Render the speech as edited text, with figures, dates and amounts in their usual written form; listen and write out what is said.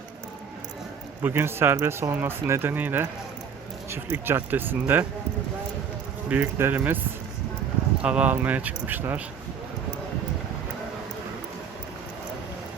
Bugün serbest olması nedeniyle Çiftlik Caddesi'nde büyüklerimiz hava almaya çıkmışlar.